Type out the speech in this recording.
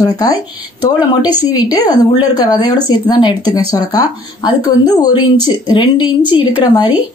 சுரக்காய் தோலை மட்டும் சீவிட்டு அது உள்ளே இருக்க விதையோட சேர்த்து தான் நான் எடுத்துக்குவேன் சுரக்காய். அதுக்கு வந்து 1 இன்ச்சு 2 இன்ச்சு இருக்கிற மாதிரி.